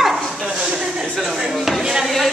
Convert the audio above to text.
Eso es lo mismo.